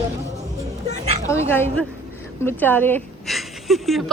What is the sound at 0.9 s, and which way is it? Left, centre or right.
Speech, centre.